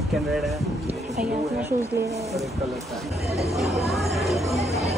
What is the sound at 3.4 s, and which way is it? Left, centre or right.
Speech, centre.